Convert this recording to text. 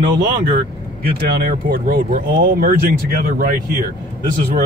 No longer get down Airport Road. We're all merging together right here. This is where